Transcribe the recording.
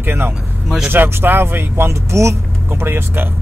Que não. Mas eu já gostava e quando pude, comprei este carro.